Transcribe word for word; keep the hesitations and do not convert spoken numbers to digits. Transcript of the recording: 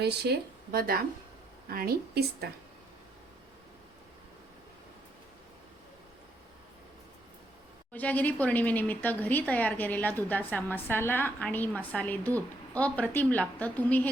थोडेसे बदाम आणि पिस्ता. कोजागिरी पौर्णिमेनिमित्त घरी तयार केलेला दुधाचा मसाला आणि मसाले दूध अप्रतिम लागतं. तुम्ही हे.